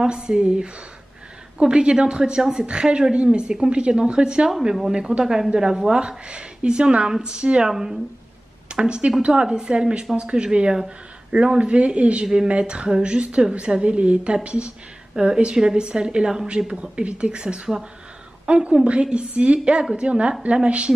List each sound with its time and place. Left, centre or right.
0.0 s a woman's voice: centre
6.0 s a woman's voice: right